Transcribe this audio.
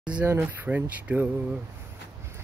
On a French door.